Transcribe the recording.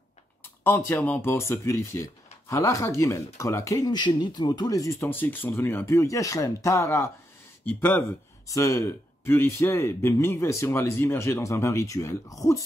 entièrement pour se purifier. Halacha Gimel, kol hakelim shenitmu, tous les ustensiles qui sont devenus impurs, yeshlem tara, ils peuvent se purifier, bemikve, si on va les immerger dans un bain rituel. Chutz.